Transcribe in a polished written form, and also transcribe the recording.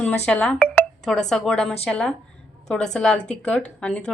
मसाला, थोडासा गोडा मसाला, थोडंसं लाल तिखट आणि.